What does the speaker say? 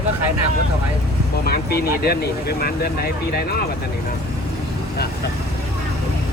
มาขายน้ำคนถวาย บ่หมานปีนี้เดือนนี้สิไปหมานเดือนใดปีใดเนาะบัดนี้เนาะ ครับ